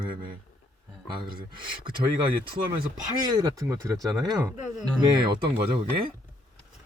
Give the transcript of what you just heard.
네네. 아, 그러세요. 그 저희가 이제 투어하면서 파일 같은 거 드렸잖아요. 네네. 네, 어떤 거죠, 그게?